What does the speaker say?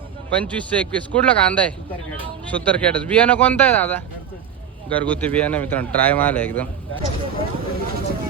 2521. कुठला कांदा आहे? सुतरखेडच. बियाणं कोणतं आहे दादा? घरगुती बियाणं मित्रांनो. ट्राय माल आहे एकदम.